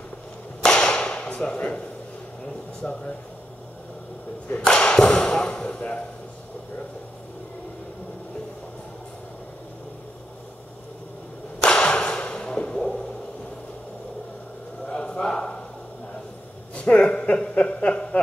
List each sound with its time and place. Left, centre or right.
0.6 s whip: centre
2.8 s speech: left
4.6 s speech: centre
11.6 s whip: centre
14.9 s a sound: centre
16.7 s a sound: left